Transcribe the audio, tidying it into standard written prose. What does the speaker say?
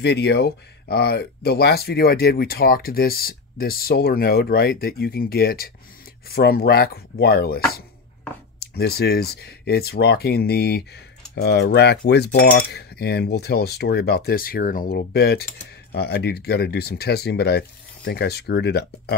Video. The last video I did, we talked this solar node, right, that you can get from RAKwireless. It's rocking the RAK WisBlock, and we'll tell a story about this here in a little bit. I got to do some testing, but I think I screwed it up.